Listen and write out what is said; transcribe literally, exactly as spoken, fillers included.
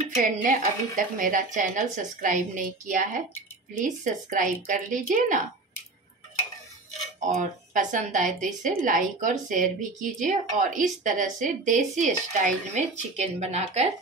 Friend ने अभी तक मेरा चैनल सब्सक्राइब नहीं किया है, प्लीज़ सब्सक्राइब कर लीजिए ना, और पसंद आए तो इसे लाइक और शेयर भी कीजिए। और इस तरह से देसी स्टाइल में चिकन बनाकर।